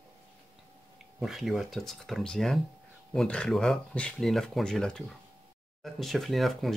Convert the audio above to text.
ونخليوها تتقطر مزيان وندخلوها تنشف لينا في congélateur. تنشف لينا في.